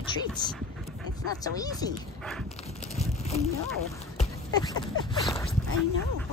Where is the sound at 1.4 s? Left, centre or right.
Centre.